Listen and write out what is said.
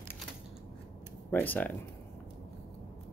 Right side.